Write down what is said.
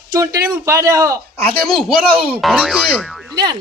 ચૂંટણી ઉભા રહો. આજે હું ઉભો રહું, ભરી ગઈ. લે.